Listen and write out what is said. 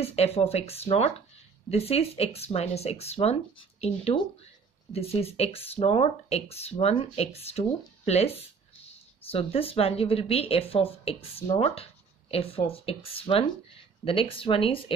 F of x naught, this is x minus x1 into this is x naught, x1, x2 plus, so this value will be f of x naught, f of x1, the next one is